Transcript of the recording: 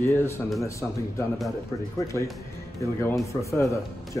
Years, and unless something's done about it pretty quickly, it'll go on for a further.